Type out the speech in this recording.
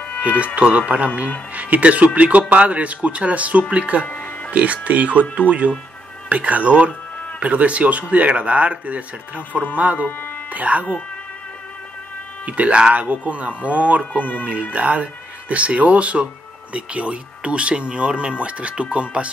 Eres todo para mí. Y te suplico, Padre, escucha la súplica que este hijo tuyo, pecador, pero deseoso de agradarte, de ser transformado, te hago. Y te la hago con amor, con humildad, deseoso de que hoy tú, Señor, me muestres tu compasión.